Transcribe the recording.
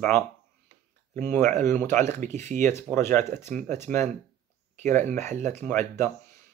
المتعلق بكيفية مراجعة أثمان كراء المحلات المعدة.